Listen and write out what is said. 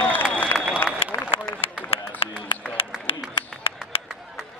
Pass is complete.